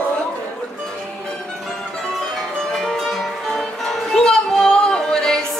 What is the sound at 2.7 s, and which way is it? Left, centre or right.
Music, centre.